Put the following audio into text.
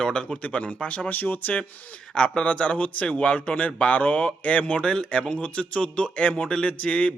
Order করতে পারবেন। পাশাপাশি হচ্ছে আপনারা যারা হচ্ছে ওয়ালটনের 12A model এবং হচ্ছে 14A মডেলের যে